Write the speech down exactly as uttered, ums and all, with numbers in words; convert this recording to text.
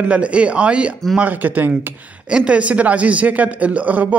لل AI marketing. انت يا سيدي العزيز هيك الروبوت.